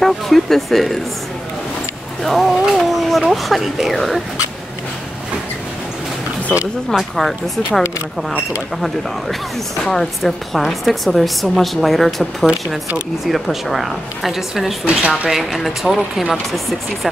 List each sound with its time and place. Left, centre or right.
0.0 s speech: centre
2.2 s speech: centre
7.2 s speech: centre
9.8 s speech: centre
14.9 s speech: right
15.3 s speech: centre